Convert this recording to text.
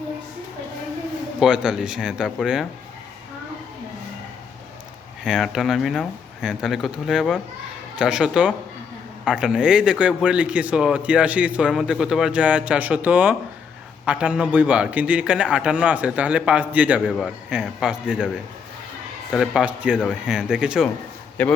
45। হ্যাঁ, তারপরে হ্যাঁ, 8টা নামিয়ে নাও। হ্যাঁ, তাহলে কত হলো এবার? 458। এই দেখো, উপরে লিখিয়েছ 83 6-এর মধ্যে কতবার যায়? 498 বার। কিন্তু এখানে 58 আছে, তাহলে 5 দিয়ে যাবে এবার। হ্যাঁ, 5 দিয়ে যাবে, তাহলে 5 দিয়ে যাবে। হ্যাঁ, দেখেছো? এবার।